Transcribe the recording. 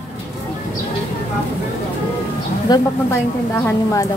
Doon papunta yung tindahan ni Madam.